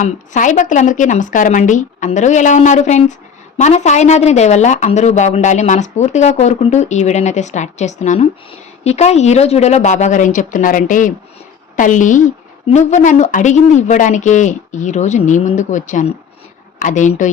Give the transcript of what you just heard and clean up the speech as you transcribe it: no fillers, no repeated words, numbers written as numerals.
సాయి భక్తులందరికీ నమస్కారం అండి. అందరూ ఎలా ఉన్నారు ఫ్రెండ్స్? మన సాయినాథుని దయవల్ల అందరూ బాగుండాలి మనస్ఫూర్తిగా కోరుకుంటూ ఈ వీడియోని అయితే స్టార్ట్ చేస్తున్నాను. ఇక ఈ రోజు వీడియోలో బాబాగారు ఏం చెప్తున్నారంటే, తల్లి నువ్వు నన్ను అడిగింది ఇవ్వడానికే ఈరోజు నీ ముందుకు వచ్చాను. అదేంటో